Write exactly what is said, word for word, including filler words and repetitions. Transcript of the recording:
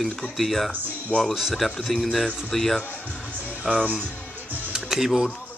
To put the uh, wireless adapter thing in there for the uh, um, keyboard.